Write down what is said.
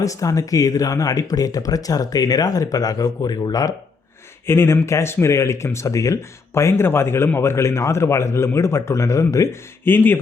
பாகிஸ்தானுக்கு எதிரான அடிப்படையற்ற பிரச்சாரத்தை நிராகரிப்பதாக கூறியுள்ளார். எனினும் காஷ்மீரை அளிக்கும் சதியில் பயங்கரவாதிகளும் அவர்களின் ஆதரவாளர்களும் ஈடுபட்டுள்ளனர் என்று இந்திய